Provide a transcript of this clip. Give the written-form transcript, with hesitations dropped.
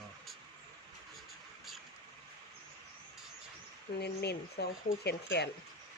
เน้นๆ สองคู่แขนๆ